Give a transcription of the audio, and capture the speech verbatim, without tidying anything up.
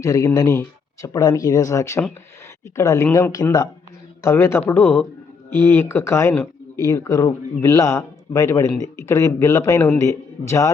జరిగిందని చెప్పడానికి ఇదే సాక్ష్యం. ఇక్కడ లింగం కింద తవ్వేటప్పుడు ఈ యొక్క కాయిన్, ఈ యొక్క బిళ్ళ బయటపడింది. ఇక్కడ ఈ బిళ్ళ పైన ఉంది జార్.